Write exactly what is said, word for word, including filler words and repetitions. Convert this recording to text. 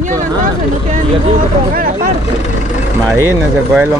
Entonces no tiene ningún otro hogar aparte. Imagínense, pues lo